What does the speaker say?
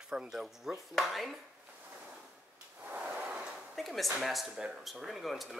From the roof line. I think I missed the master bedroom, so we're gonna go into the